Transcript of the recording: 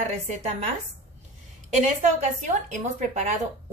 Receta más. En esta ocasión hemos preparado